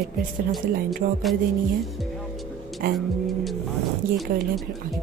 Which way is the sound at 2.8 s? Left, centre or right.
Right.